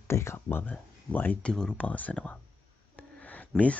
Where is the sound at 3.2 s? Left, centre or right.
Left.